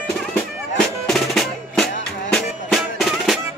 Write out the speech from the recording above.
(no speech)